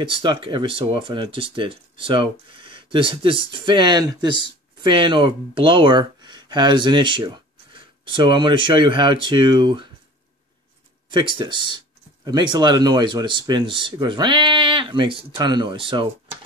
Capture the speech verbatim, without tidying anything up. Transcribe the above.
It's stuck every so often. It just did. So this this fan this fan or blower has an issue. So I'm gonna show you how to fix this. It makes a lot of noise when it spins. It goes, it makes a ton of noise. So